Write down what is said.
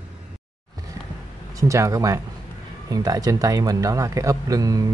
Xin chào các bạn. Hiện tại trên tay mình đó là cái ốp lưng.